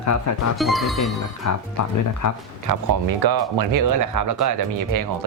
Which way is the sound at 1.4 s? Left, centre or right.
Left.